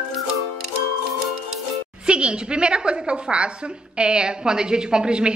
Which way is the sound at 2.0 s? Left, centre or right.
Right.